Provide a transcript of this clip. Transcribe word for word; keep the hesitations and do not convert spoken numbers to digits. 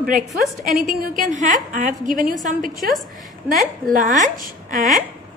Breakfast, anything you can have. I have given you some pictures. Then lunch and